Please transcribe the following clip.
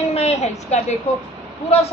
में है इसका, देखो पूरा।